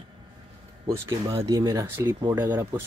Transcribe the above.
उसके बाद ये मेरा स्लीप मोड है, अगर आपको।